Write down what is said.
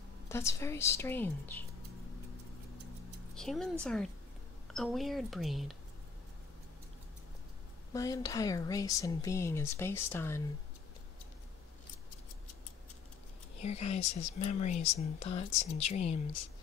That's very strange. Humans are a weird breed. My entire race and being is based on your guys' memories and thoughts and dreams.